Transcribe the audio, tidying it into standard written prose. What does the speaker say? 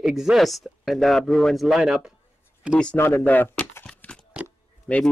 Exist in the Bruins lineup, at least not in the, maybe.